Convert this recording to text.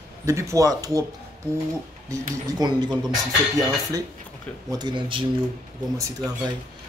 Depi pwa a twòp pou ou, li konn kòmsi fè pye a anfle. Ou antre nan gym yo, ou kòmanse travay.